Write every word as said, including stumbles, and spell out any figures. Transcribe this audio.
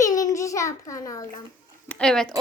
Birinci şampiyon oldum. Evet.